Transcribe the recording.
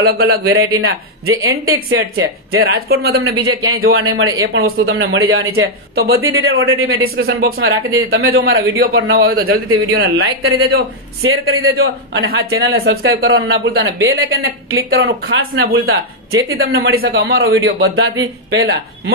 અલગ અલગ વેરાયટીના જે એન્ટિક સેટ છે, જે રાજકોટમાં તમને બીજે ક્યાંય જોવા નહીં મળે, એ પણ વસ્તુ તમને મળી જવાની છે. તો બધી ડિટેલ ઓલરેડી મેં ડિસ્ક્રિપ્શન બોક્સમાં રાખી દીધી. તમે જો મારા વિડીયો પર નવા હોય તો જલ્દીથી વિડીયોને લાઈક કરી દેજો, શેર કરી દેજો અને હા, ચેનલને સબસ્ક્રાઇબ કરવાનું ના ભૂલતા અને બેલ આઇકનને ક્લિક કરવાનું ખાસ ના ભૂલતા, જેથી તમને મળી શકે અમારો વિડીયો બધાથી પહેલા.